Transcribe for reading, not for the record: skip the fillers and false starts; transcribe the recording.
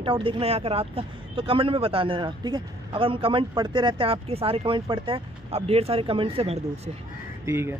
Out देखना है यहाँ का रात का, तो कमेंट में बता देना, ठीक है। अगर हम कमेंट पढ़ते रहते हैं, आपके सारे कमेंट पढ़ते हैं, आप ढेर सारे कमेंट से भर दो उसे, ठीक है।